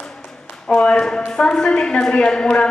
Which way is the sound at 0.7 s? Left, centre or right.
Left.